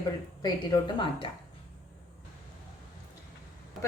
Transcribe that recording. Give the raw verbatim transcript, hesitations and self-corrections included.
പ്ലേറ്റിലോട്ട് മാറ്റാം. അപ്പോൾ.